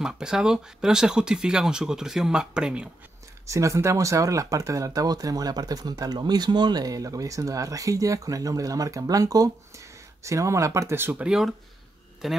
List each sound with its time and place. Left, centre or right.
0.0 s speech: centre
3.4 s speech: right
11.2 s speech: centre